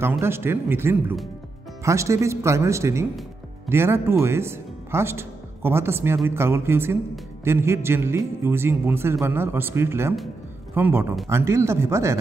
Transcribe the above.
Counter stain methylene blue. First step is primary staining. There are two ways. First, cover the smear with carbol fuchsin, then heat gently using Bunsen burner or spirit lamp from bottom until the vapor arrives.